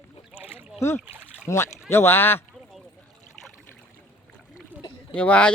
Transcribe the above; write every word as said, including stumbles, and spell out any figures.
ฮึห่วยอย่าว่า อย่าว่า